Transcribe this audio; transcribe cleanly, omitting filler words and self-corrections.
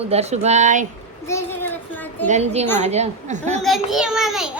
દર્શુભાઈ. જય શ્રી કૃષ્ણ. ગંજીમાં જો. હું ગંજીમાં નહીં.